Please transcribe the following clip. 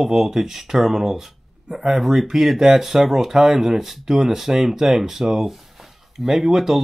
Voltage terminals. I've repeated that several times and it's doing the same thing. So maybe with the